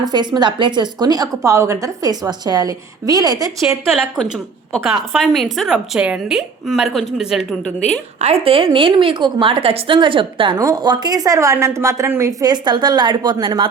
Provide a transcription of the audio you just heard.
Face మీద apply చేసుకుని ఒక పావు గంట తర్వాత ఫేస్ వాష్ చేయాలి. వీలైతే చేత్తో ఇలా కొంచెం ఒక 5 మినిట్స్ రబ్ చేయండి, మరి కొంచెం రిజల్ట్ ఉంటుంది. అయితే నేను మీకు ఒక మాట ఖచ్చితంగా చెప్తాను, ఒకేసారి వాడినంత మాత్రం మీ ఫేస్ తలతల ఆడిపోతుందని మాత్రం.